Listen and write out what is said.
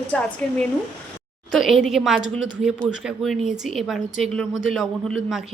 হচ্ছে আজকের মেনু। তো এইদিকে মাছগুলো ধুয়ে পরিষ্কার করে নিয়েছি। এবার হচ্ছে এগুলোর মধ্যে লবণ হলুদ মাখিয়ে।